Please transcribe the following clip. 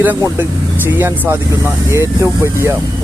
കൊണ്ട് ചെയ്യാൻ സാധിക്കുന്ന ഏറ്റവും വലിയ.